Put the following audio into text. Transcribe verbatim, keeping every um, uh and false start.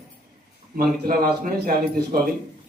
మన విత్డ్రా రాసుకుని శాలరీ తీసుకోవాలి.